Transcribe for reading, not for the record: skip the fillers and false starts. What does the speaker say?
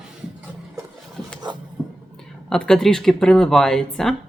Вона така трішки приливається.